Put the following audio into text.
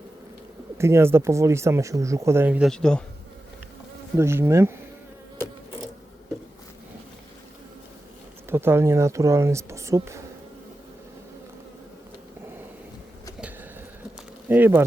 Gniazda powoli same się już układają, widać, do zimy. W totalnie naturalny sposób. I bardzo.